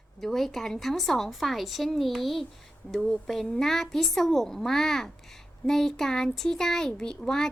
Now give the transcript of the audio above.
ด้วยกันทั้งสองฝ่ายเช่นนี้ ดูเป็นน่าพิศวงมาก ในการที่ได้วิวาท